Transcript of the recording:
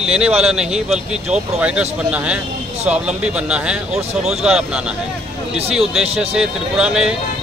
लेने वाला नहीं बल्कि जॉब प्रोवाइडर्स बनना है, स्वावलंबी बनना है और स्वरोजगार अपनाना है। इसी उद्देश्य से त्रिपुरा में।